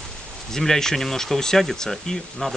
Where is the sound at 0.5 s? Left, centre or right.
Centre.